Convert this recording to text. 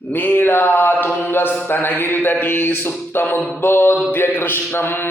நீலாதுங்கஸ்தனகிரிதடீ சுப்தமுத்போத்ய கிருஷ்ணம்.